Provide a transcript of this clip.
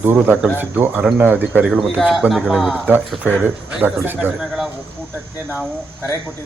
ದೂರು ದಾಖಲಿಸಿದ್ದು, ಅರಣ್ಯ ಅಧಿಕಾರಿಗಳು ಮತ್ತು ಸಿಬ್ಬಂದಿಗಳ ವಿರುದ್ಧ ಎಫ್ಐಆರ್ ದಾಖಲಿಸಿದ್ದಾರೆ. ಸಂಘಟನೆಗಳ ಒಕ್ಕೂಟಕ್ಕೆ ನಾವು ಕರೆ ಕೊಟ್ಟಿದ್ದೇವೆ.